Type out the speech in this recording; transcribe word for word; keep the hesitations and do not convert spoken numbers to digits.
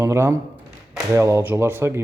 Sonra real alıcı olarsa.